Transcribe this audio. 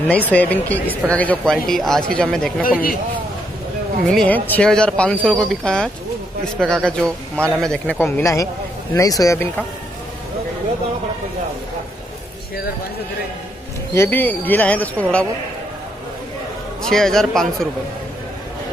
नई सोयाबीन की इस प्रकार की जो क्वालिटी आज की जो हमें देखने को मिली है, 6500 रुपये बिका है आज। इस प्रकार का जो माल हमें देखने को मिला है नई सोयाबीन का। ये भी गीला है दोस्तों थोड़ा बहुत, 6500 रुपये।